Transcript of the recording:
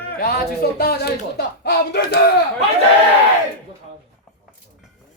야, 질 수 없다. 야, 질 수 없다. 아, 문도했어! 화이팅!